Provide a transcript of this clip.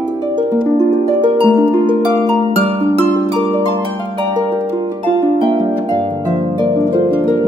(no speech)